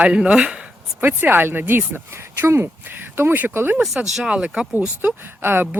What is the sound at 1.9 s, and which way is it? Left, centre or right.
Speech, right.